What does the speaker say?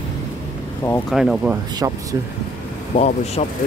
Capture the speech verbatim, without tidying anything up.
All kind of uh, shops here, barber shop.